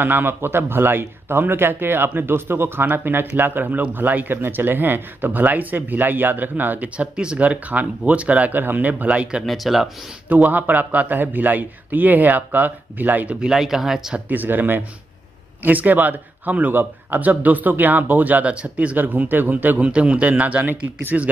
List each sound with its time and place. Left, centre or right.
0.0 s speech: right
9.5 s speech: centre
10.2 s speech: right
13.4 s speech: centre
14.3 s speech: right
18.9 s speech: right
19.9 s speech: right